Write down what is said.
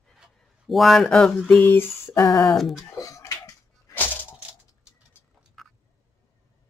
One of these.